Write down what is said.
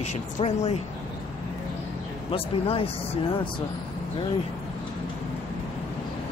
Friendly. Must be nice, you know, it's a very